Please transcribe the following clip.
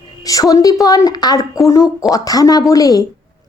সন্দীপন আর কোনো কথা না বলে।